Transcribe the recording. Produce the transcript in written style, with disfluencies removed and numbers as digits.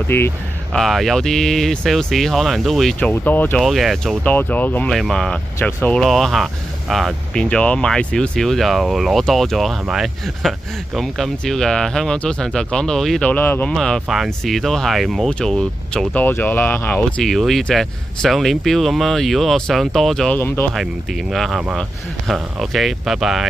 啲啊，有啲 sales 可能都會做多咗嘅，做多咗咁你咪着數咯嚇。啊，變咗買少少就攞多咗，係咪？咁今朝嘅香港早晨就講到呢度啦。咁啊，凡事都係唔好做多咗啦嚇。好似如果呢隻上鏈錶咁啊，如果我上多咗咁都係唔掂噶，係嘛？OK，拜拜。